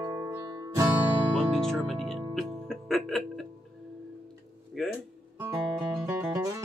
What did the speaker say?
One big strum at the end. Okay?